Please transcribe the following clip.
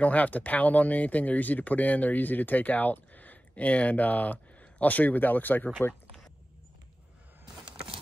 Don't have to pound on anything. They're easy to put in. They're easy to take out. And I'll show you what that looks like real quick.